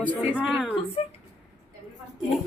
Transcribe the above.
Ha.